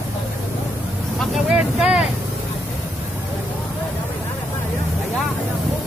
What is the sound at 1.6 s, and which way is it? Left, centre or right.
Speech, centre.